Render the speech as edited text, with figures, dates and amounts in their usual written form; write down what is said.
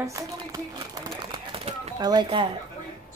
I like that.